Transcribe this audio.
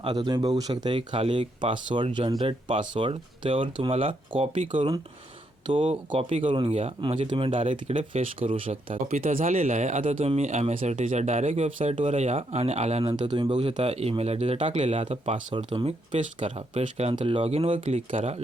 आता तुम्ही बघू शकता की खाली एक password, generate password, त्यावर तुम्हाला कॉपी करून तो कॉपी करून घ्या, म्हणजे तुम्ही डायरेक्ट तिकडे पेस्ट करू शकता. कॉपी तर झालेला आहे. आता तुम्ही MSRTCच्या डायरेक्ट वेबसाईटवर या आणि आल्यानंतर तुम्ही बघू शकता ईमेल ID तर टाकलेला आहे. आता पासवर्ड तुम्ही पेस्ट करा. पेस्ट केल्यानंतर लॉग इनवर क्लिक करा.